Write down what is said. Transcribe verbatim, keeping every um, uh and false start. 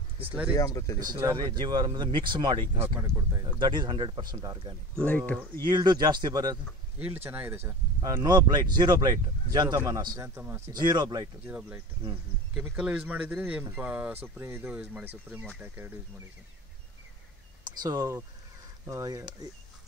Slurry. ಜೀವಾಮೃತ ಜೊತೆ. Slurry ಜೀವಾಮೃತ ಮಿಕ್ಸ್ ಮಾಡಿ. ಮಾಡಿ ಕೊಡ್ತಾ ಇದ್ದೀವಿ. That is hundred percent organic. Yield ಜಾಸ್ತಿ ಬರೋದು. ಈಲ್ಡ್ ಚೆನ್ನಾಗಿದೆ sir. No blight, zero blight, Xanthomonas. Xanthomonas. Zero blight. Zero blight. Chemical use ಮಾಡಿದ್ರಿ, ಸುಪ್ರೀಂ ಇದು ಯೂಸ್ ಮಾಡಿ, ಸುಪ್ರೀಂ ಅಟ್ಯಾಕ್ ಎರಡು ಯೂಸ್ ಮಾಡಿ ಸರ್. ಸೊ.